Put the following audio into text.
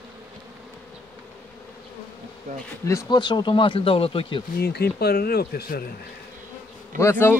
Le scot și automat le dau la tochit. Mie încă îmi pare rău pe șarene. Bă,